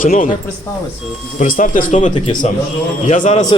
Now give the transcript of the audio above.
Шановний, Представиться. Представте, хто ви такі саме. Я зараз.